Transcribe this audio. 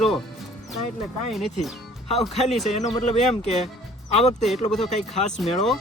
જો કાંઈ એટલે કાંઈ નથી, હાવ ખાલી છે. એનો મતલબ એમ કે આ વખતે એટલો બધો કંઈ ખાસ મેળો.